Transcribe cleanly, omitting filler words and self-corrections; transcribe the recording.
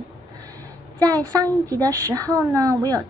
在上一集的时候呢，我有。